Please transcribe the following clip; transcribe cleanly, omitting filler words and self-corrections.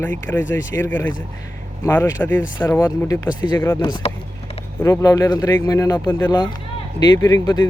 Like करायचं आहे, share करायचं आहे. महाराष्ट्रातील सर्वात मोठी 35 एकरात नर्सरी. रोप लावल्यानंतर एक महिन्यानं आपण त्याला DAP ring पद्धती.